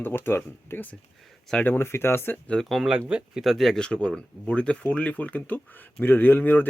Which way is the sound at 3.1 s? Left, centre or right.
Centre.